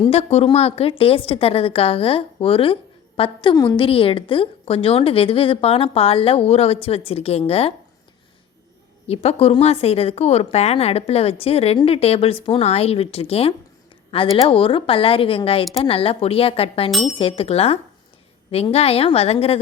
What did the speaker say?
இந்த குருமாக்கு டேஸ்ட்டு தர்றதுக்காக ஒரு 10 முந்திரி எடுத்து கொஞ்சோண்டு வெதுவெதுப்பான பாலில் ஊற வச்சு வச்சுருக்கேங்க. இப்போ குருமா செய்கிறதுக்கு ஒரு பேன் அடுப்பில் வச்சு 2 table spoon oil விட்டுருக்கேன். அதில் ஒரு பல்லாரி வெங்காயத்தை நல்லா பொடியாக கட் பண்ணி சேர்த்துக்கலாம். வெங்காயம் வதங்குறது.